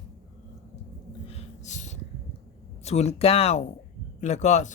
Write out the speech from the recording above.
09 แล้วก็